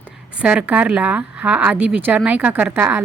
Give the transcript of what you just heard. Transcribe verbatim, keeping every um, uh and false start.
सरकारला हा आधी विचार नाही का करता आला?